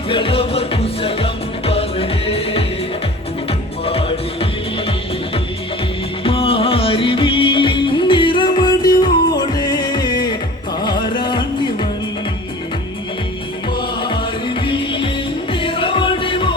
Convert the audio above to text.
കുശലം പറയേ മാരിവില്ലിൻ നിറവടിയോടെ ആരാണിവൾ? മാരിവില്ലിൻ നിറവടിവോടെ.